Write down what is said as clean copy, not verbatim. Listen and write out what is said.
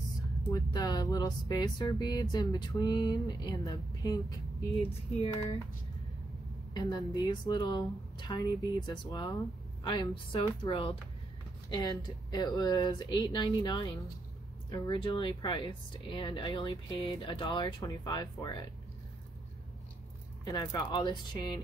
With the little spacer beads in between and the pink beads here, and then these little tiny beads as well. I am so thrilled. And it was $8.99 originally priced, and I only paid $1.25 for it. And I've got all this chain.